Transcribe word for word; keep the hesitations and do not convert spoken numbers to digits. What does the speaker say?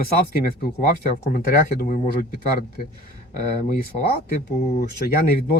Писав, з ким я спілкувався в коментарях, я думаю, можуть підтвердити е, мої слова, типу, що я не відносився.